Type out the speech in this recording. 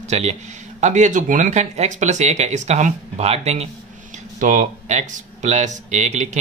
चलिए अब ये जो गुणनखंड x plus 1 है इसका हम भाग देंगे, तो x plus 1 लिखें।